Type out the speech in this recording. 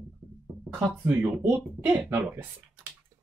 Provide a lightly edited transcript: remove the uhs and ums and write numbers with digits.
活用ってなるわけです。